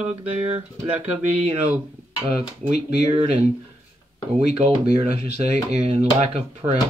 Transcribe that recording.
There. That could be, you know, a weak beard and a week old beard, I should say, and lack of prep.